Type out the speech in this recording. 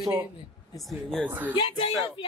Yes, yes. Yɛte yɛ.